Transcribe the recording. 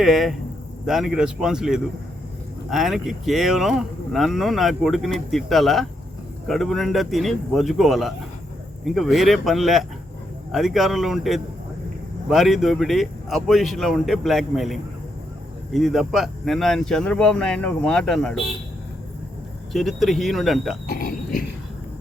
దానికి రెస్పాన్స్ లేదు. ఆయనకి కేవలం నన్ను నా కొడుకుని తిట్టాలా, కడుపు నిండా తిని బొజ్జుకోవాలా, ఇంకా వేరే పనిలే. అధికారంలో ఉంటే భారీ దోపిడీ, అపోజిషన్లో ఉంటే బ్లాక్మెయిలింగ్, ఇది తప్ప. నిన్న ఆయన చంద్రబాబు నాయుడిని ఒక మాట అన్నాడు, చరిత్రహీనుడంట.